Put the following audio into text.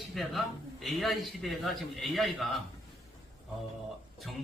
시대가 지금 AI가